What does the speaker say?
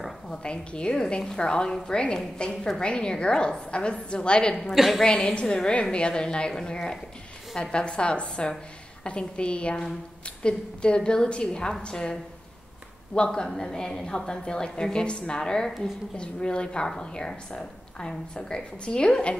Well, thank you. Thank you for all you bring, and thank you for bringing your girls. I was delighted when they ran into the room the other night when we were at Bev's house. So I think the ability we have to welcome them in and help them feel like their gifts matter is really powerful here. So I'm so grateful to you and